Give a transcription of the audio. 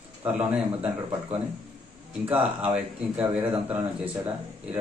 త్వరలోనే ముద్దాన్ని కూడా పట్టుకొని ఇంకా ఆ వ్యక్తి ఇంకా వేరే దొంగతనం చేశాడా,